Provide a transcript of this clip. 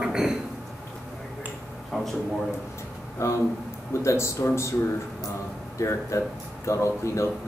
Councillor Moria. With that storm sewer, Derek, that got all cleaned out.